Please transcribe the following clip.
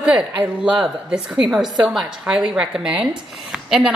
Good. I love this creamer so much. Highly recommend. And then